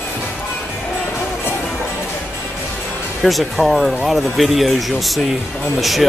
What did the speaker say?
Here's a car in a lot of the videos you'll see on the ship.